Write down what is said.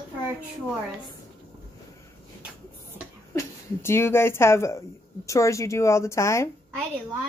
For our chores. Do you guys have chores you do all the time? I do laundry.